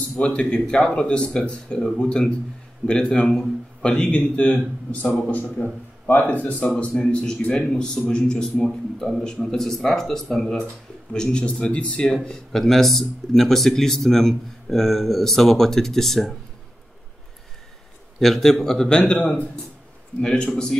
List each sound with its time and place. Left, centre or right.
0.1 s speech: left
5.3 s a man's voice: left
6.6 s speech: centre
8.6 s a man's voice: centre
18.2 s a man's voice: centre
18.9 s speech: left
20.2 s speech: centre